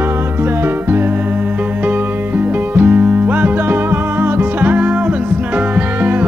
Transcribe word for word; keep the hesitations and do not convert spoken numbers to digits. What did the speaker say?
Dogs at bay. Wild dogs howl and snap.